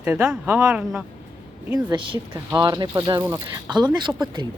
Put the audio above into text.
Да? Гарно. Він защитка, гарний подарунок. Головне, що потрібно.